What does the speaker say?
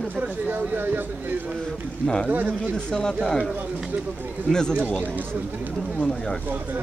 Ну, люди з села так, незадоволені цим були. Ну, воно як.